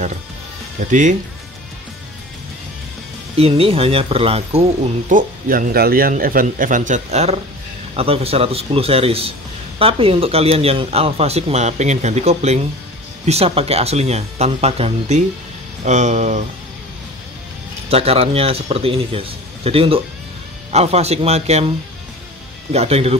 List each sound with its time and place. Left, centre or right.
0.7 s a man's voice: right
3.3 s speech: right
5.1 s a man's voice: right
17.8 s speech: right